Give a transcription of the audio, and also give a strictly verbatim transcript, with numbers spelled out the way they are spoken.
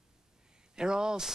They're all